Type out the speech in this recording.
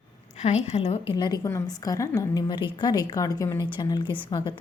Hi, hello, ಎಲ್ಲರಿಗೂ ನಮಸ್ಕಾರ. ನಾನು ನಿಮ್ಮ ರೇಖಾ, ರೇಖಾ ಅಡುಗೆ ಮನೆ ಚಾನಲ್ಗೆ ಸ್ವಾಗತ.